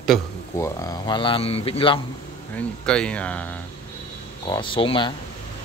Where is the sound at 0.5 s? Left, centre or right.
Centre.